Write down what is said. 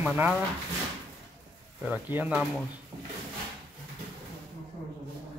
Manada. Pero aquí andamos.